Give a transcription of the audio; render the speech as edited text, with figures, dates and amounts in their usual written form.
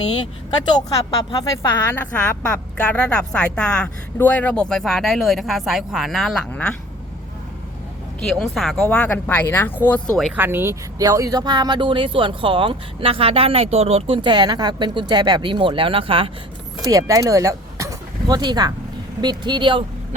นี้กระจกค่ะปรับพับไฟฟ้านะคะ ปรับการระดับสายตาด้วยระบบไฟฟ้าได้เลยนะคะ ซ้ายขวาหน้าหลังนะ กี่องศาก็ว่ากันไปนะ โคตรสวยคันนี้ เดี๋ยวอิวจะพามาดูในส่วนของนะคะ ด้านในตัวรถกุญแจนะคะ เป็นกุญแจแบบรีโมทแล้วนะคะ เสียบได้เลยแล้ว โทษทีค่ะ บิดทีเดียว